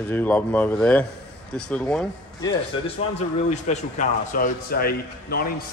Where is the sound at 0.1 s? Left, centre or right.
Centre.